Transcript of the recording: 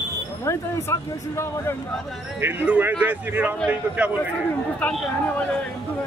नहीं तो सब जय श्री राम। हिंदू है, जय श्री राम नहीं तो क्या बोलेंगे? हिंदुस्तान के रहने वाले हिंदू।